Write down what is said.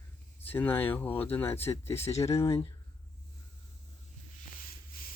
Ціна його 11 тисяч гривень.